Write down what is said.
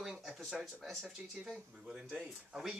Episodes of SFGTV. We will indeed. And we